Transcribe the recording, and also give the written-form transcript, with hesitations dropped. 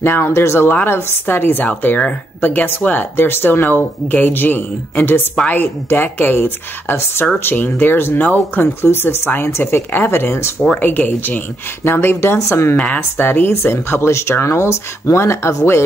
Now, there's a lot of studies out there, but guess what? There's still no gay gene. And despite decades of searching, there's no conclusive scientific evidence for a gay gene. Now, they've done some mass studies and published journals, one of which